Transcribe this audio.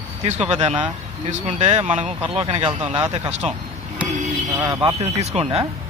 తీసుకో పెద్దనా, తీసుకుంటే మనము పరలోకానికి వెళ్తాం, లేకపోతే కష్టం. బాప్తిజం తీసుకోండి.